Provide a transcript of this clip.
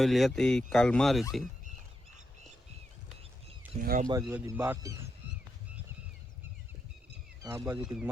હતી કાલ મારી હતી. આ બાજુ હજી બાકી, આ બાજુ.